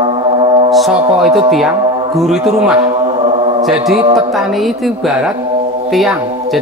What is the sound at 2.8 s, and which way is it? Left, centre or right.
Music, right.